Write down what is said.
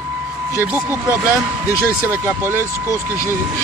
J'ai beaucoup de problèmes déjà ici avec la police, à cause que j'ai.